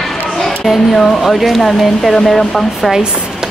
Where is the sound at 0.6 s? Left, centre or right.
Centre.